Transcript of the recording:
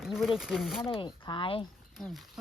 อยู่ได้กิน พอได้ขาย